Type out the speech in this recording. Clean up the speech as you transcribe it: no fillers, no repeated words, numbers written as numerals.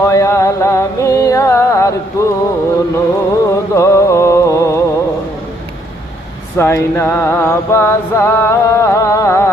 দয়াল আমি আর কোনো চাইনা বাজার।